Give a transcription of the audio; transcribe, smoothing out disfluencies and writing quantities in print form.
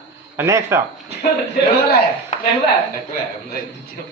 Next.